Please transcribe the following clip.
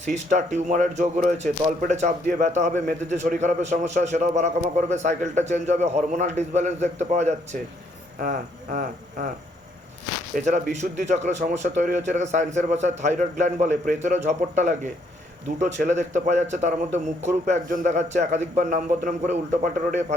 Sister টিউমারের যোগ রয়েছে, তলপেটে চাপ দিয়ে ব্যথা হবে, মেয়েদের যে শরীর খারাপের সমস্যা সেটাও বাড়াকমা করবে, সাইকেলটা চেঞ্জ হবে, হরমোনাল ডিসব্যালেন্স দেখতে পাওয়া যাচ্ছে। হ্যাঁ হ্যাঁ হ্যাঁ। এছাড়া বিশুদ্ধি চক্রের সমস্যা তৈরি হচ্ছে, এটাকে সায়েন্সের ভাষায় থাইরয়েড গ্ল্যান্ড বলে। প্রেতেরও ঝপটটা লাগে। দুটো ছেলে দেখতে পাওয়া যাচ্ছে, তার মধ্যে মুখ্যরূপে একজন দেখাচ্ছে একাধিকবার নাম বদনাম করে উল্টোপাল্টা রোডে।